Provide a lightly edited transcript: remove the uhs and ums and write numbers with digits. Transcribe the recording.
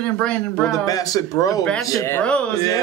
And Brandon Brown. Well, the Bassett Bros. The Bassett Bros, yeah.